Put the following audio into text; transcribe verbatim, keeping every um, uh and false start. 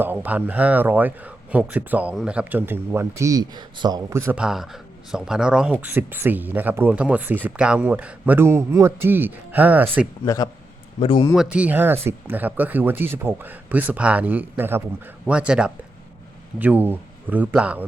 สองพันห้าร้อยหกสิบสอง นะครับจนถึงวันที่ สอง พฤษภา สองพันห้าร้อยหกสิบสี่ นะครับรวมทั้งหมด สี่สิบเก้า งวด มาดูงวดที่ ห้าสิบ นะครับมาดูงวดที่ ห้าสิบ นะครับก็คือวันที่ สิบหก พฤษภานี้นะครับผมว่าจะดับ อยู่หรือเปล่า